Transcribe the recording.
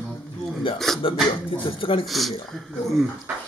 いや、だってよ、手つかなくていいよ。うん。